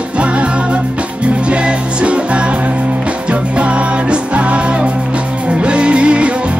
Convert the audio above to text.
Power, you get to have your finest hour. Radio.